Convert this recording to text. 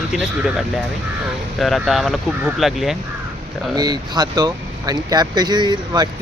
तीनच व्हिडिओ काढले आम्ही. तर आता आम्हाला खूप भूक लागली आहे, तर आम्ही खातो आणि कॅब कशी वाटते.